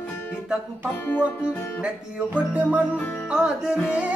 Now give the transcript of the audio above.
හිතක් පපුවක් නැති ඔබට මන් ආදරේ.